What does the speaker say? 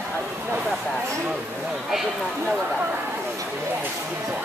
I didn't know about that. I did not know about that.